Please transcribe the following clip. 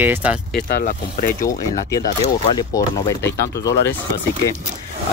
Esta la compré yo en la tienda de O'Reilly por 90 y tantos dólares. Así que